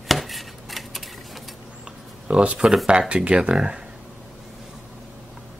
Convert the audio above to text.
So let's put it back together.